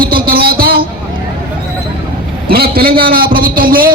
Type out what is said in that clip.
ప్రభుత్వం తర్వాత మన తెలంగాణ ప్రభుత్వంలో.